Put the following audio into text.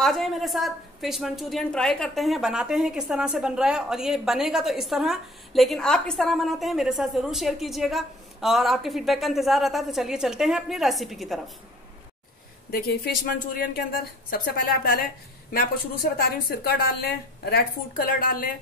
आ जाए मेरे साथ, fish Manchurian try करते हैं, बनाते हैं किस तरह से बन रहा है। और ये बनेगा तो इस तरह, लेकिन आप किस तरह बनाते हैं मेरे साथ ज़रूर शेयर कीजिएगा और आपके फीडबैक का इंतजार रहता है। तो चलिए चलते हैं अपनी रेसिपी की तरफ। देखिए फिश मंचूरियन के अंदर सबसे पहले आप डालें, मैं आपको शुरू से बता रही हूँ, सिरका डाल लें, red food colour डाल लें।